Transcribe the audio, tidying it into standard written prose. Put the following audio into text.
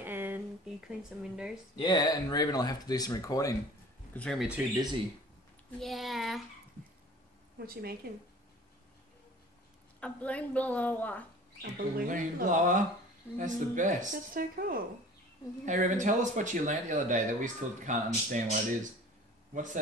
And you clean some windows. Yeah, and Ruben will have to do some recording because we're going to be too busy. Yeah. What you making? A balloon blower. A balloon blower? That's the best. That's so cool. Hey, Ruben, tell us what you learnt the other day that we still can't understand what it is. What's that?